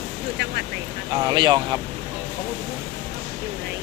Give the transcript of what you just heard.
อยู่จังหวัดไหนคะ ระยองครับ อยู่ใน